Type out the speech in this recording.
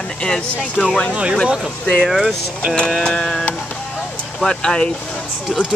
Is doing with theirs, and but I do.